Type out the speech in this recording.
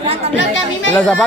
Lo que a mí me La zapata.